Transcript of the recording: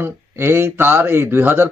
তার এই 2000।